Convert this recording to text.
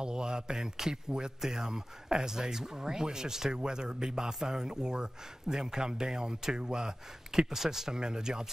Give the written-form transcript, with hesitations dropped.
Up and keep with them as they wish us to, whether it be by phone or them come down to keep a system in the job.